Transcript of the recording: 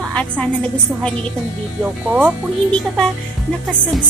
At sana nagustuhan niyo itong video ko. Kung hindi ka pa nakasubscribe,